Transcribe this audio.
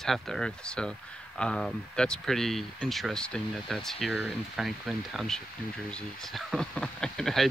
Half the earth. So that's pretty interesting that that's here in Franklin Township, New Jersey. So I